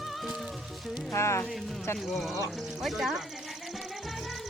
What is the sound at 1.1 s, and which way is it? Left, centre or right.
Speech, left.